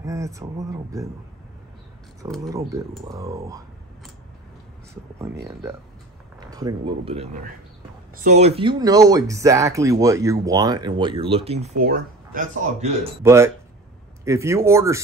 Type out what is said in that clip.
It's a little bit low. So let me end up putting a little bit in there. So if you know exactly what you want and what you're looking for, that's all good. But if you order